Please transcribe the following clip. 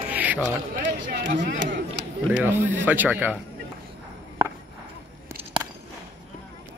شاټ، ډېره ښه چکه.